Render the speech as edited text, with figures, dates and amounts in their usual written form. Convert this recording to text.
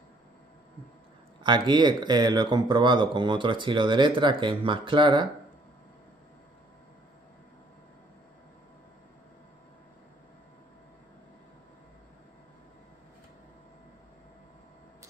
Aquí lo he comprobado con otro estilo de letra que es más clara.